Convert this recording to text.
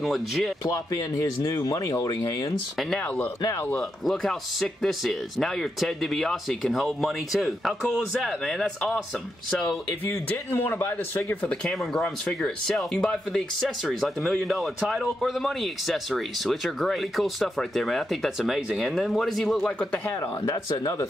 Legit plop in his new money holding hands. And now look, look how sick this is. Now your Ted DiBiase can hold money too. How cool is that, man? That's awesome. So if you didn't want to buy this figure for the Cameron Grimes figure itself, you can buy it for the accessories like the $1 Million title or the money accessories, which are great. Pretty cool stuff right there, man. I think that's amazing. And then what does he look like with the hat on? That's another